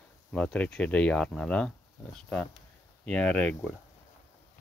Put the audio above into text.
Va trece de iarnă, da? Ăsta e în regulă.